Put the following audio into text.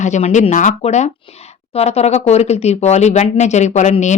సహజమండి. నాకు కూడా త్వరగా కోరికలు తీరిపోవాలి, వెంటనే జరిగిపోవాలని నేను.